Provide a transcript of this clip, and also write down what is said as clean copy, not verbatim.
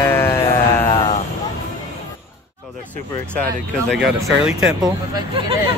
So they're super excited because they got a Shirley Temple.